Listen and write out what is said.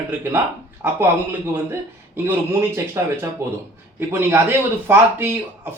இருக்குன்னா அப்போ அவங்களுக்கு வந்து இங்கே ஒரு 3 இன்ச் எக்ஸ்ட்ரா வச்சா போதும். இப்போ நீங்கள் அதே ஒரு 40.